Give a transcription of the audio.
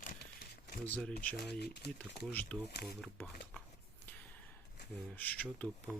Заряджає, і також до павербанка. Щодо